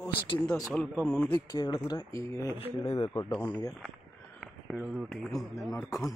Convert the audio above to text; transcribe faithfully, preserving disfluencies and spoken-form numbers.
ಪೋಸ್ಟಿಂದ ಸ್ವಲ್ಪ ಮುಂದಕ್ಕೆ ಇಳಿದ್ರೆ ಹೀಗೆ ಇಳಿಬೇಕು ಡೌನ್ಗೆ. ಇಳಿದ್ಬಿಟ್ಟು ಹೀಗೆ ಮುಂದೆ ನಡ್ಕೊಂಡು.